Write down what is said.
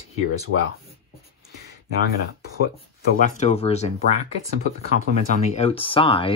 Here as well. Now I'm going to put the leftovers in brackets and put the complement on the outside.